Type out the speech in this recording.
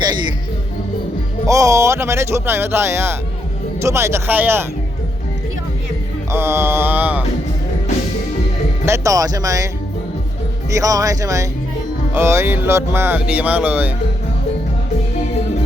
แกอีก โอ้โหทำไมได้ชุดใหม่มาใส่อ่ะ ชุดใหม่จากใครอ่ะ พี่ออมแอม อ๋อ ได้ต่อใช่ไหม พี่เขาเอาให้ใช่ไหม เอ้ยเลิศมากดีมากเลย